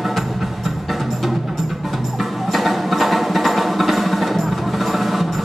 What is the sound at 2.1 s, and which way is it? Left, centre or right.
Music, centre.